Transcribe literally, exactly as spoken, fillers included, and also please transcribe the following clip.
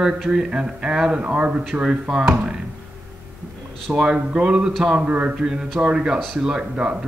Directory and add an arbitrary file name. So I go to the Tom directory and it's already got select dot.